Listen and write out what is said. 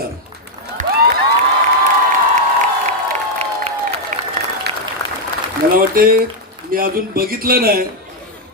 मला वाटते मी अजून बघितलं नाही.